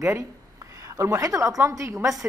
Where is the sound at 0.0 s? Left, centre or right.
Right.